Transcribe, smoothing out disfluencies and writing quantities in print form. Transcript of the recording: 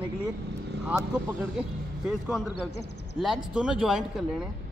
के लिए हाथ को पकड़ के फेस को अंदर करके लेग्स दोनों ज्वाइंट कर लेने।